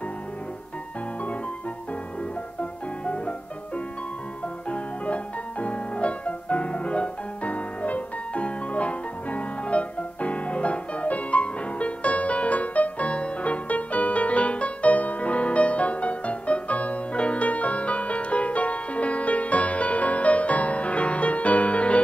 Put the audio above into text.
(no speech)